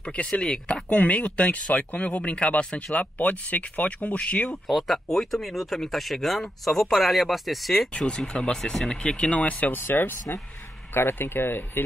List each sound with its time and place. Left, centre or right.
0.3 s speech: centre
4.6 s speech: centre; by 11.8 s left